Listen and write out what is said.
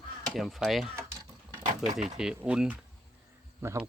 เตรียมไฟ เพื่อที่จะอุ่น นะครับ.